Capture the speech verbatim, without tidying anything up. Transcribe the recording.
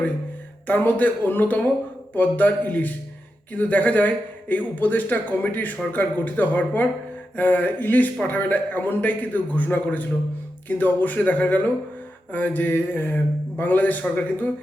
তার মধ্যে অন্যতম পদ্মার ইলিশ। কিন্তু দেখা যায় এই উপদেষ্টা কমিটির সরকার গঠিত হওয়ার পর ইলিশ পাঠাবে না এমনটাই কিন্তু ঘোষণা করেছিল। কিন্তু অবশ্যই দেখা গেল যে বাংলাদেশ সরকার কিন্তু।